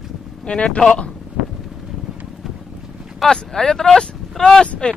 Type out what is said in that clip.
Ngene tok. Terus, ayo terus, terus.